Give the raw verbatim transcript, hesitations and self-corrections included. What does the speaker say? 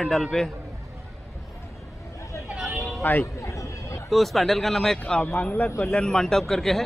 पंडाल पे आई। तो उस पंडाल का नाम है मांगला कल्याण मंडप करके है।